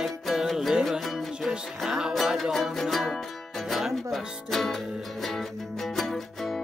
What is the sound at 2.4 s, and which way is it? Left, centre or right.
Music, centre.